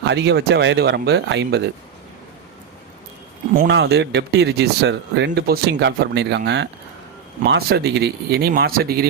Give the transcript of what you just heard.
அதிகபட்ச வயது வரம்பு 50. மூணாவது டெப்டி ரிஜிஸ்டர், ரெண்டு posting call for பண்ணியிருக்காங்க. Master degree, any master degree.